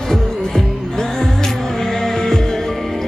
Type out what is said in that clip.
พูดได้ไหม